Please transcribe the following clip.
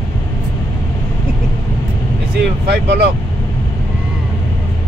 Isi five block.